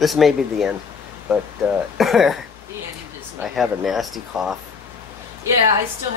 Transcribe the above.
This may be the end, but The end is I have a nasty cough. Yeah, I still